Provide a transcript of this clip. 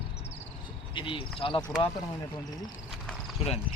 ఇది చాలా పురాతనమైనటువంటిది చూడండి.